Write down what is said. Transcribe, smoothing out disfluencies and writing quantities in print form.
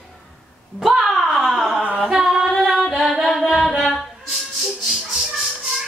Ba! Da da da da da da.